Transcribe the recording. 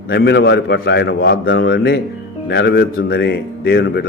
నమ్మిన వారి పట్ల ఆయన వాగ్దానములన్నీ నెరవేరుతుందని దేవుని బిడ్డ.